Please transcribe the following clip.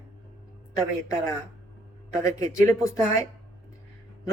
তবে তাদেরকে জেলে পচতে হয়।